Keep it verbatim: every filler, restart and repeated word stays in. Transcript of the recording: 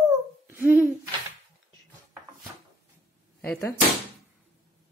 Это?